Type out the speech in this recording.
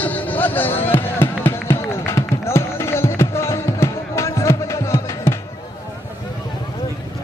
او نہیں، لو جی، علی پٹواری دی طرفوں 500 روپیہ انعام ہے جی۔